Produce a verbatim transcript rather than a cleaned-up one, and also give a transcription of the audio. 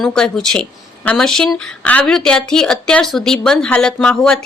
કહેવું છે. આ મશીન આવ્યું ત્યાંથી અત્યાર સુધી બંધ હાલતમાં હોવાથી.